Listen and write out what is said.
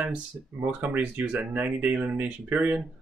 Most companies use a 90-day elimination period.